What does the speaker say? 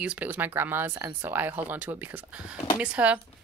But it was my grandma's, and so I hold on to it because I miss her.